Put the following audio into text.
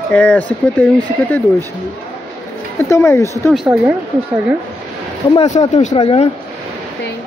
É 51 e 52. Então é isso. Tem um Instagram? Tem um Instagram? Vamos, a senhora tem um Instagram? Tem.